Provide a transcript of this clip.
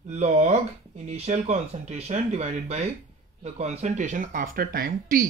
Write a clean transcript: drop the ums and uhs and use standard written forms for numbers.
Log initial concentration divided by the concentration after time t.